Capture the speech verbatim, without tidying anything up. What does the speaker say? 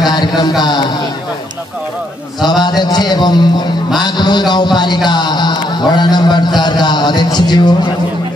कार्यक्रमका सभाध्यक्ष एवं माकलुङ गाउँपालिका वडा नम्बर चारका अध्यक्षज्यू।